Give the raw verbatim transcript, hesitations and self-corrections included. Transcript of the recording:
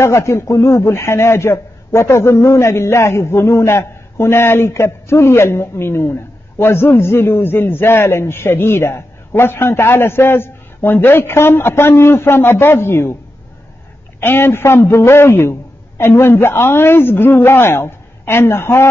بلغت القلوب الحناجر وتظنون بالله الظنون هنالك ابتلي المؤمنون وزلزلوا زلزالا شديدا. Allah subhanahu wa ta'ala says, when they come upon you from above you and from below you, and when the eyes grew wild and the heart